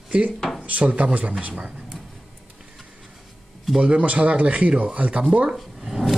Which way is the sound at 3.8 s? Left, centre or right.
Right.